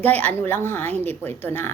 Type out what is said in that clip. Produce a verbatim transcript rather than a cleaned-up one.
Guys, ano lang ha, hindi po ito na.